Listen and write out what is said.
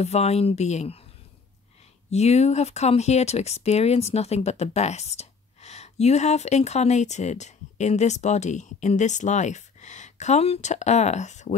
Divine being. You have come here to experience nothing but the best. You have incarnated in this body, in this life, come to earth.